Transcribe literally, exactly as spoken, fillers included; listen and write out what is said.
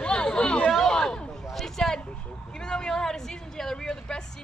Whoa, whoa, whoa. She said, even though we only had a season together, we are the best.